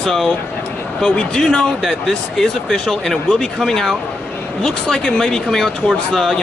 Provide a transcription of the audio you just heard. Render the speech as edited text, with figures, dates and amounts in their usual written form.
But we do know that this is official and it will be coming out. Looks like it might be coming out towards the,